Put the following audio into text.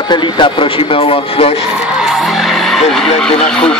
Satelita, prosimy o łączność ze względu na kurs.